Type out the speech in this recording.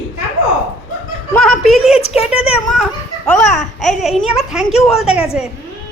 মা প্লিজ কেটে দে মা। বাবা, এই যে ইনি আবার thank you বলতে গেছে।